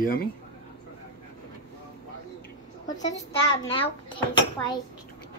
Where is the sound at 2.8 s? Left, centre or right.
Centre.